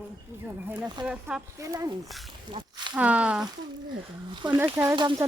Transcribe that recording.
तुझं राहायला सगळं साफ केला नाही. हा, पण त्यावेळेस आमचा.